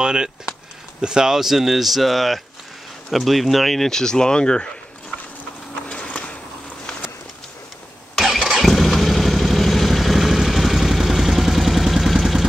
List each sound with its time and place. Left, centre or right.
0.0 s speech: centre
5.9 s a sound: left
8.2 s vehicle: centre